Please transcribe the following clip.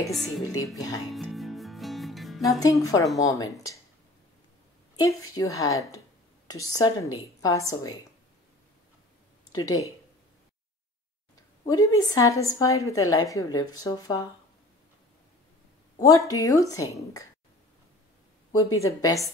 Legacy we leave behind. Now think for a moment. If you had to suddenly pass away today, would you be satisfied with the life you've lived so far? What do you think would be the best